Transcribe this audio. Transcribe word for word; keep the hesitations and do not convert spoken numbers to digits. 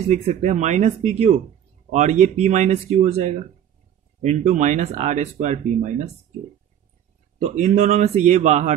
लिख सकते हैं minus P Q और ये P minus Q हो जाएगा into minus R square P minus Q. तो इन दोनों में से ये बाहर।